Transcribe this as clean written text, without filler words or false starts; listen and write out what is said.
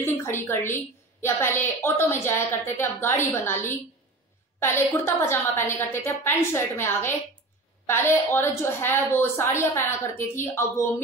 Building खड़ी कर ली, या पहले ऑटो में जाया करते थे अब गाड़ी बना ली, पहले कुर्ता पजामा पहने करते थे अब पैंट शर्ट में आ गए, पहले औरत जो है वो साड़ियां पहना करती थी अब वो।